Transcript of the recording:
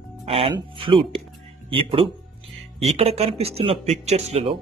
and flute. ఇప్పుడు ఇక్కడ కనిపిస్తున్న పిక్చర్స్లలో.